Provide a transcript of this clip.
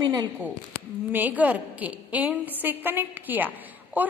Terminal को megger के and से कनेक्ट किया और।